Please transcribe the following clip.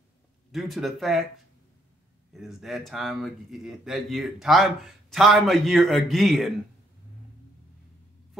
Due to the fact it is that time of year again.